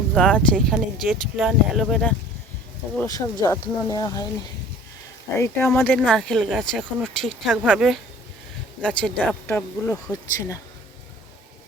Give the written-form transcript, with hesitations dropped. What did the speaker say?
গাছ এখানে jet plant, aloe vera, এগুলো সব যত্ন নেওয়া হয়নি। আর এটা আমাদের নারকেল গাছ, এখনও ঠিকঠাকভাবে গাছের ডাব টাবগুলো হচ্ছে না।